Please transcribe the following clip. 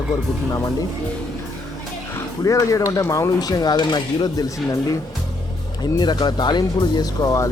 కోరుకుంటున్నామండి. పులిహోర చేయడం అంటే మామూలు విషయం కాదని నాకు ఈరోజు తెలిసిందండి. ఎన్ని రకాల తాలింపులు చేసుకోవాలి.